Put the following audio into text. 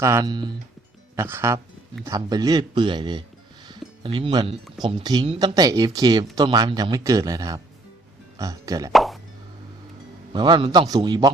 กัน นะครับทำไปเรื่อยเปื่อยเลย อันนี้เหมือนผมทิ้งตั้งแต่ AFK ต้นไม้มันยังไม่เกิดเลยนะครับ อ่ะเกิดแล้ว เหมือนว่ามันต้องสูงอีกบล็อก